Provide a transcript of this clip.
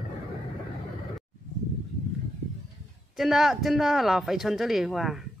见到老肥村这里哇。